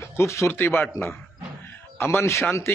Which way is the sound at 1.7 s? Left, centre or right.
Left.